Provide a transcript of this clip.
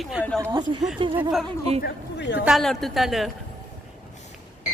Alors, c'est pas mon grand-père pour rien. Tout à l'heure, tout à l'heure.